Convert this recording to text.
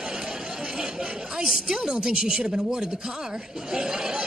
I still don't think she should have been awarded the car.